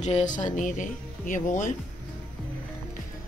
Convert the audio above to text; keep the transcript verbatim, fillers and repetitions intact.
मुझे ऐसा नहीं रहे, ये वो है।